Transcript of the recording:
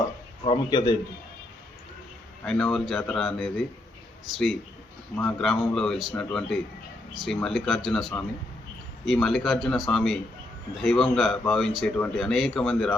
ప్రాముఖ్యత ఏంటి? ఐనవోలు జాతర అనేది మా గ్రామంలో వెలిసినటువంటి శ్రీ మల్లికార్జున స్వామి. ఈ మల్లికార్జున స్వామి దైవంగా భావించేటువంటి అనేక మంది.